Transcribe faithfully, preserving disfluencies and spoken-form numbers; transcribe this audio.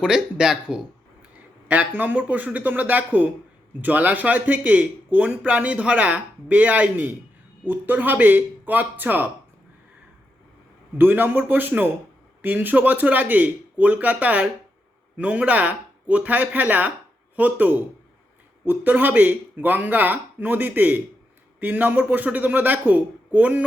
করে দেখো। এক নম্বর প্রশ্নটি তোমরা দেখো, জলাশয় থেকে কোন প্রাণী ধরা বেআইনি? উত্তর হবে কচ্ছপ। দুই নম্বর প্রশ্ন, তিনশো বছর আগে কলকাতার নোংরা কোথায় ফেলা হতো? উত্তর হবে গঙ্গা নদীতে। তিন নম্বর প্রশ্নটি তোমরা দেখো, কোন